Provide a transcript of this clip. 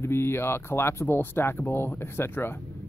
To be collapsible, stackable, etc.